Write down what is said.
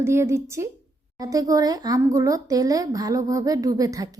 দিয়ে দিচ্ছি, যাতে করে আমগুলো তেলে ভালোভাবে ডুবে থাকে।